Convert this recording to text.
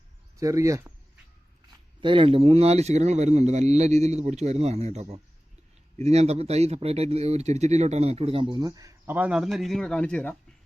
ചെറിയ തൈകളുണ്ട്, 3-4 ശിഖരങ്ങൾ വരുന്നുണ്ട്. നല്ല രീതിയിൽ ഇത് പൊടിച്ച് വരുന്നതാണ് കേട്ടോ. അപ്പോൾ ഇത് ഞാൻ തൈ സെപ്പറേറ്റായിട്ട് ഒരു ചെടിച്ചട്ടിയിലോട്ടാണ് നട്ടു കൊടുക്കാൻ പോകുന്നത്. അപ്പോൾ അത് നടുന്ന രീതിയും കൂടെ കാണിച്ചു തരാം.